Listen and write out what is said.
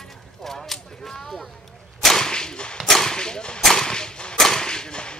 Across to this port. You're going to do the.